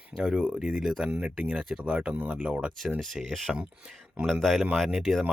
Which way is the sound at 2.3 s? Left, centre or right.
Right.